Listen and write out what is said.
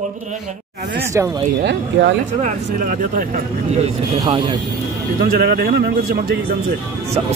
System भाई है, क्या हाल है? सही लगा दिया था हाँ, एकदम चलेगा, देखा ना मैम कैसे चमक जाएगी एकदम से।